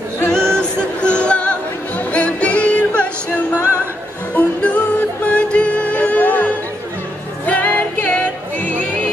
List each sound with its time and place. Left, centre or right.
0.3 s music: centre
4.4 s music: left